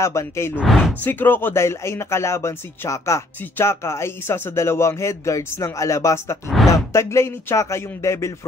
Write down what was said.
Laban kay Luffy. Si Crocodile ay nakalaban si Chaka. Si Chaka ay isa sa dalawang head guards ng Alabasta Kingdom. Taglay ni Chaka yung Devil Fruit.